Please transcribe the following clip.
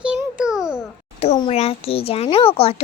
কিন্তু। তোমরা কি জানো কত?